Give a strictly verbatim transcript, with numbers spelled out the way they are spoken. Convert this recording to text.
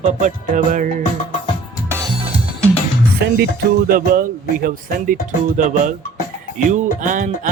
பட்டவள். Send it to the world, we have sent it to the world. You and